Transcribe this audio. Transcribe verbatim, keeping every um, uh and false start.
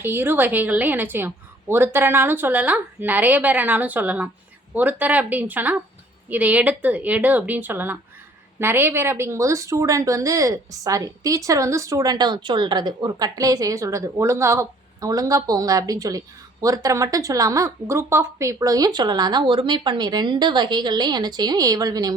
இரு வகைகளில் என்ன செய்யும்? ஒருத்தரனாலும் சொல்லலாம், நிறைய பேரனாலும் சொல்லலாம். ஒருத்தரை அப்படின்னு சொன்னால் இதை எடுத்து எடு அப்படின்னு சொல்லலாம். நிறைய பேர் அப்படிங்கும்போது ஸ்டூடெண்ட் வந்து, சாரி, டீச்சர் வந்து ஸ்டூடெண்ட்டை சொல்கிறது, ஒரு கட்டளையை செய்ய சொல்கிறது, ஒழுங்காக ஒழுங்காக போங்க அப்படின்னு சொல்லி. ஒருத்தரை மட்டும் சொல்லாமல் குரூப் ஆஃப் பீப்புளையும் சொல்லலாம். அதான் ஒருமை பன்மை ரெண்டு வகைகள்லையும் என்ன செய்யும்? ஏவல் வினை.